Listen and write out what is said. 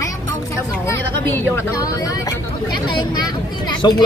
Tao ngộ nha, tao có bia vô là tao Trả tiền mà ông kêu là Sung.